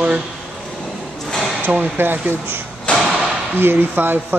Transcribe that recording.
Towing package, E85.